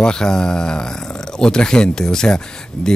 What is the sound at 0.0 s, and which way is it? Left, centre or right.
Speech, centre.